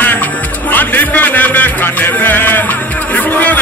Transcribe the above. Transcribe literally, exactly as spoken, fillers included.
Nwanne, ife na-eme ka na-eme. Ifugo.